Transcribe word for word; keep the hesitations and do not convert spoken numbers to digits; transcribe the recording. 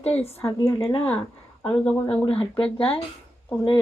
সাবড়ি হাঁটে না, আরও যখন আঙ্গুল হাঁটতে যায় তখন।